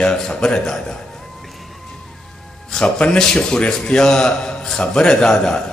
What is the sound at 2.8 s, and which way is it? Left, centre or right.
Speech, centre.